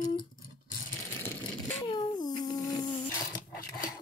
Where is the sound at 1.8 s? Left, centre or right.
Centre.